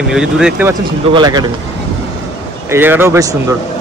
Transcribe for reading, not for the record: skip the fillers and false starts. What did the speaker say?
ওই যে দূরে দেখতে পাচ্ছেন শিল্পকলা একাডেমি, এই জায়গাটাও বেশ সুন্দর।